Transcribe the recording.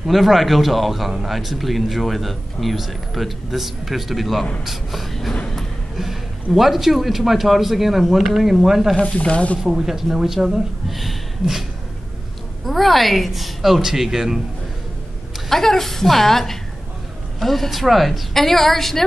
Whenever I go to Olcon, I simply enjoy the music, but this appears to be locked. Why did you enter my TARDIS again, I'm wondering, and why did I have to die before we got to know each other? Right. Oh, Tegan. I got a flat. Oh, that's right. And your arch